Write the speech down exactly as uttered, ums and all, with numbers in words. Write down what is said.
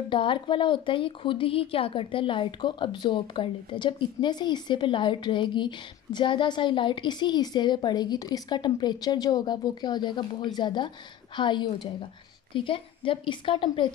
Dark वाला होता है ये खुद ही क्या करता है, लाइट को अब्जॉर्ब कर लेता है। जब इतने से हिस्से पे लाइट रहेगी, ज़्यादा सारी लाइट इसी हिस्से पे पड़ेगी, तो इसका टेम्परेचर जो होगा वो क्या हो जाएगा, बहुत ज़्यादा हाई हो जाएगा, ठीक है। जब इसका टेम्परेचर।